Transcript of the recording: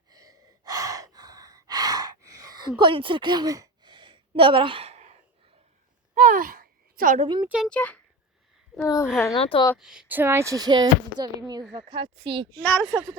Koniec reklamy. Dobra. Ach, co, robimy cięcie? Dobra, no to trzymajcie się, widzowie, miłych wakacji. Narsa tutaj.